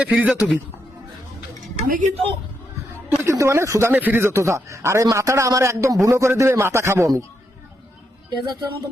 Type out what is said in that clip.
ফ্রিজে তুবি। আমি কিন্তু তুই কিন্তু মানে সুদানে ফ্রিজে তো যা। আর এই মাথাটা আমার একদম ভুলো করে দিবে, মাথা খাবো আমি। এ যাত্রার মতো।